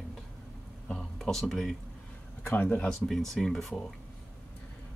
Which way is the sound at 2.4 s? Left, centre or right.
Left.